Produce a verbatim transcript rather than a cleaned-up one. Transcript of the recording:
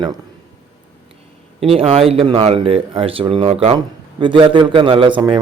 ഇനി ആയില്യം നാളിന്റെ ആഴ്ചഫലം നോക്കാം. വിദ്യാർത്ഥികൾക്ക് നല്ല സമയം.